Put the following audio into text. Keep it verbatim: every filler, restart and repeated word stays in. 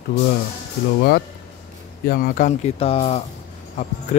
dua kilowatt yang akan kita upgrade.